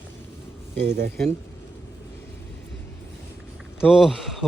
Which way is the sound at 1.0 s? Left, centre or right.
Right.